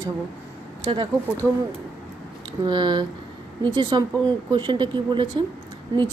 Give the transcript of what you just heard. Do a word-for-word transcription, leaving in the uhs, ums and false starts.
তা দেখো, প্রথম নিচের সম্পর্ক কোশ্চেনটা কী বলেছে? নিচে।